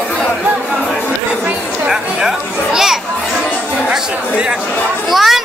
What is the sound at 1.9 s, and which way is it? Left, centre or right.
Chatter, centre.